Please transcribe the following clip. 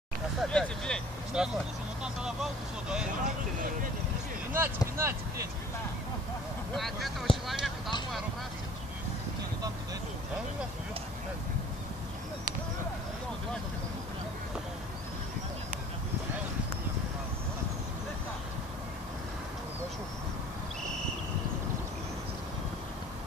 Петя, бей. Не, ну слушай, ну там тогда в аут ушло до этого. Пенальти, пенальти, Петя. От этого человека домой отправьте. Не, ну там-то до этого. Да ну нахуй, ёпта, пенальти. Большой.